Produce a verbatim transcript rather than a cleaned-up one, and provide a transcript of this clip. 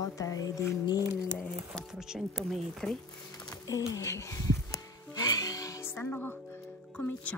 È di millequattrocento metri e stanno cominciando.